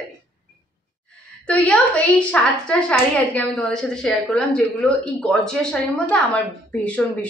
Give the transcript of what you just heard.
তো এই 7টা শাড়ি আজকে আমি তোমাদের সাথে শেয়ার করলাম, যেগুলো এই গর্জিয়াস শাড়ির মধ্যে আমার ভীষণ ভীষণ।